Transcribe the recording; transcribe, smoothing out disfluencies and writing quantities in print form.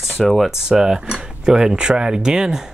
So let's go ahead and try it again.